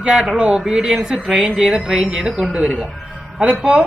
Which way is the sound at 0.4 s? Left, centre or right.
Centre.